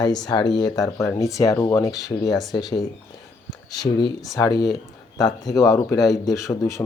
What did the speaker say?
ছাড়িয়ে তারপরে নিচে আরও অনেক সিঁড়ি আছে, সেই সিঁড়ি ছাড়িয়ে তার থেকেও আরও প্রায় 150-200।